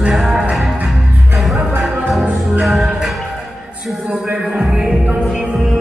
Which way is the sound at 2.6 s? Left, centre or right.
Centre.